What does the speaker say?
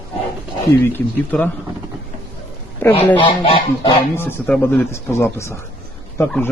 Який вік їм? Півтора? Приблизно. 1,5 місяця, треба дивитись по записах. Так уже.